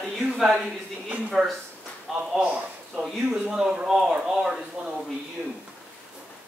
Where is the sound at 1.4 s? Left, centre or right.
Centre.